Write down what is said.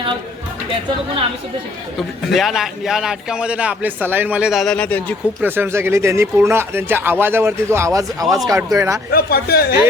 त्याचं बघून आम्ही सुद्धा शिकतो. या नाटकामध्ये ना आपले सलाईनवाले दादांना त्यांची खूप प्रशंसा केली. त्यांनी पूर्ण त्यांच्या आवाजावरती जो आवाज काढतोय ना.